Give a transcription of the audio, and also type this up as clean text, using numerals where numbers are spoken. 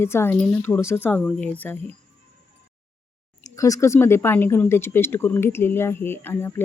चाळणीनं थोडंसं चाळून घ्यायचं आहे. खसखसमध्ये पाणी घालून त्याची पेस्ट करून घेतलेली आहे आणि आपल्या.